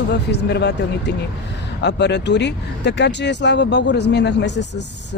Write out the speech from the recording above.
В измервателните ни апаратури. Така че, слава Богу, разминахме се с